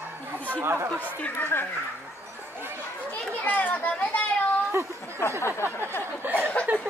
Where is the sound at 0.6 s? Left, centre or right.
Right.